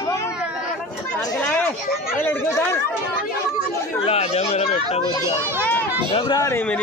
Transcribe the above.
ला जा मेरा बेटा को घबरा रही मेरी।